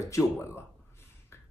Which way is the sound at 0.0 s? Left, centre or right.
Left.